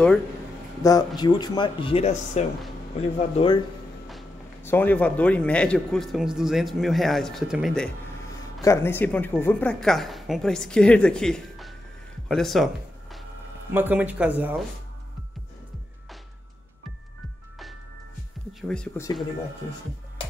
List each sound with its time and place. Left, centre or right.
0.8 s speech: centre
4.6 s speech: centre
13.7 s speech: centre
18.6 s speech: centre